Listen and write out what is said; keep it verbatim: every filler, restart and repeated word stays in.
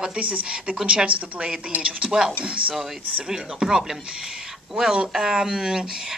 But this is the concerto to play at the age of twelve, so it's really no problem. Well, um,